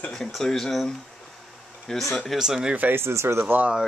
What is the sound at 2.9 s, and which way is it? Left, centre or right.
Speech, right.